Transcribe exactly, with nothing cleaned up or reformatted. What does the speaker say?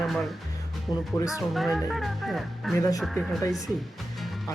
আমার কোনো পরিশ্রম হয় নাই, হ্যাঁ, মেধা শক্তি খাটাইছি।